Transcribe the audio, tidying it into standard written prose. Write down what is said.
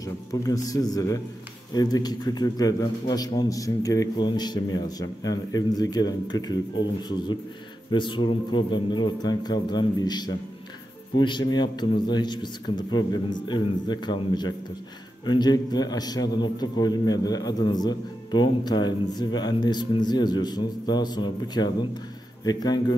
Bugün sizlere evdeki kötülüklerden ulaşmanız için gerekli olan işlemi yazacağım. Yani evinize gelen kötülük, olumsuzluk ve sorun problemleri ortadan kaldıran bir işlem. Bu işlemi yaptığımızda hiçbir sıkıntı probleminiz evinizde kalmayacaktır. Öncelikle aşağıda nokta koyduğum yerlere adınızı, doğum tarihinizi ve anne isminizi yazıyorsunuz. Daha sonra bu kağıdın ekran